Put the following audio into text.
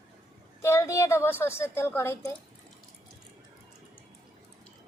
তেল দিয়ে দেবো, সর্ষের তেল কড়াইতে।